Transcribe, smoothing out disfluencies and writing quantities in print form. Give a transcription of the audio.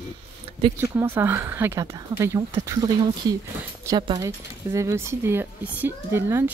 Dès que tu commences à regarder un rayon, t'as tout le rayon qui apparaît. Vous avez aussi ici des lunch.